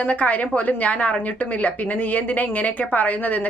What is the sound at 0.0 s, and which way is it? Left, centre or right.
A woman's voice, left.